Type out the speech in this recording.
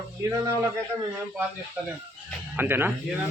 ఈయన వాళ్ళకైతే మేమేం పాలు చెప్తలేము. అంతేనా? ఈయన.